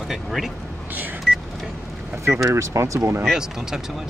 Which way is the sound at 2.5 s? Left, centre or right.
Right.